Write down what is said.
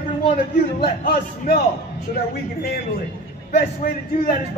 Every one of you to let us know so that we can handle it. Best way to do that is